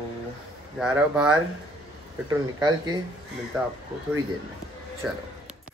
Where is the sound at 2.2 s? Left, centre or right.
Centre.